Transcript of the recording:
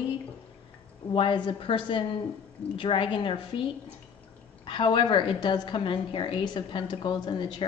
Why is a person dragging their feet? However, it does come in here, Ace of Pentacles and the Chariot.